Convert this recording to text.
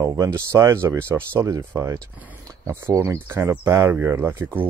When the sides of it are solidified and forming a kind of barrier, like a groove.